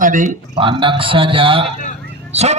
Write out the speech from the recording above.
Tadi pandak saja.